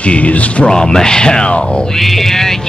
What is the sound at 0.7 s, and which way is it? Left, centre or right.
Speech, left.